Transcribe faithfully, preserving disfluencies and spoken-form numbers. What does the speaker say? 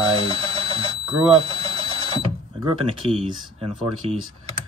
I grew up, I grew up in the Keys, in the Florida Keys.